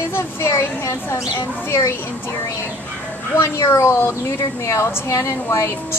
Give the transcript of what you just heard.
He's a very handsome and very endearing 1-year-old neutered male, tan and white.